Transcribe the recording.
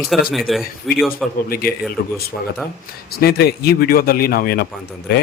ನಮಸ್ಕಾರ ಸ್ನೇಹಿತರೆ, videos for ಪಬ್ಲಿಕ್ಗೆ ಎಲ್ರಿಗೂ ಸ್ವಾಗತ. ಸ್ನೇಹಿತರೆ, ಈ ವಿಡಿಯೋದಲ್ಲಿ ನಾವೇನಪ್ಪ ಅಂತಂದರೆ